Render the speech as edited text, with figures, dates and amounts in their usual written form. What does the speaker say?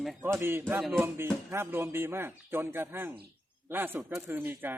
ก็ดีภาพรวมดีภาพรวมดีมาก จนกระทั่งล่าสุดก็คือมีการ